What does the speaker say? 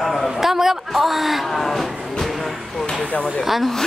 頑張頑張。あの。